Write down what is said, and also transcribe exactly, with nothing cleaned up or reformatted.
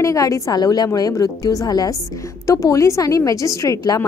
गाडी चालवल्यामुळे मृत्यू झाल्यास तो पोलीस आणि मॅजिस्ट्रेटला.